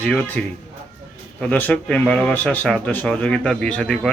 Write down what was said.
03। তো দর্শক, প্রেম, ভালোবাসা, সাহায্য, সহযোগিতা, বিয়ে শাদী করা।